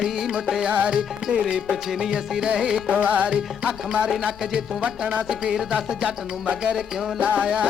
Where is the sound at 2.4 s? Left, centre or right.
Right.